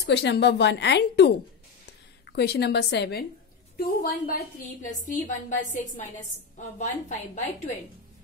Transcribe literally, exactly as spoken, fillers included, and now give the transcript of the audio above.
Question number one and two. Question number seven. two one by three plus three one by six minus one five by twelve.